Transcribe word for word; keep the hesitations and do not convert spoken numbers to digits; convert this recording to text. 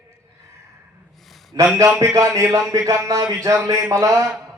गंगांबिका नीलांबिकांना विचारले मला.